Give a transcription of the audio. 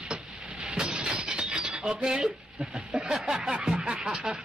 Okay?